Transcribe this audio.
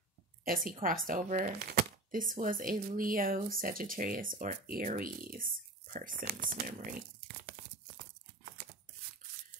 As he crossed over, this was a Leo, Sagittarius, or Aries person's memory.